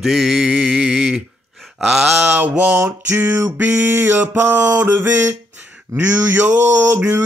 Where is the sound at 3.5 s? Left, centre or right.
Right.